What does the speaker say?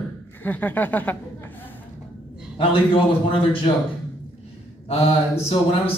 And I'll leave you all with one other joke. So when I was